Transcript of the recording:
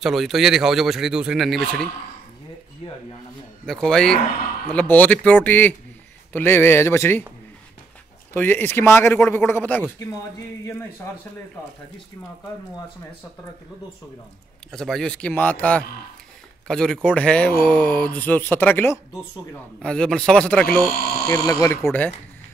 चलो जी, तो ये दिखाओ जो बछड़ी, दूसरी नन्ही बछड़ी। ये हरियाणा में है। देखो भाई, मतलब बहुत ही प्योरिटी तो ले हुए है जो बछड़ी। तो ये इसकी माँ का रिकॉर्ड का पता है कुछ? इसकी माँ जी, ये मैं हिसार से लेकर आया था, जिसकी माँ का नुआस में है 17 किलो 200 ग्राम। अच्छा भाई, इसकी माँ का जो रिकॉर्ड है वो जो 17 किलो 200 ग्राम, जो मतलब 17.25 किलो के लगभग रिकॉर्ड है।